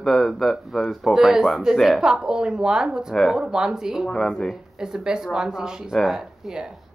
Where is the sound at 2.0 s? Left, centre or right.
Centre.